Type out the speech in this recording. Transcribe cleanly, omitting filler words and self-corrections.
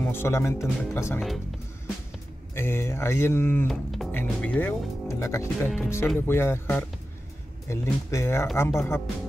Solamente en desplazamiento. Ahí en el video, en la cajita de descripción, les voy a dejar el link de ambas apps.